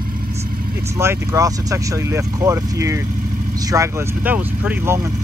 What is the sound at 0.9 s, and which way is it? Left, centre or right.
Speech, centre.